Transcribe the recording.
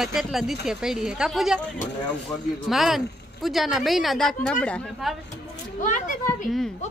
કેટલા દીથે પડી હે કા પૂજા? મારા ને પૂજાના બેયના દાંત નબળા હે.